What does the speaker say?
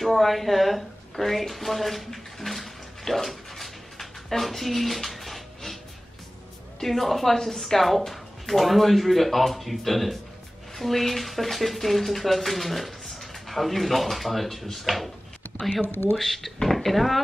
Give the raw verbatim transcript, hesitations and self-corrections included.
Dry hair, great, my hair's done. Empty. Do not apply to scalp. Why do you always read it after you've done it? Leave for fifteen to thirty minutes. How do you not apply it to your scalp? I have washed it out.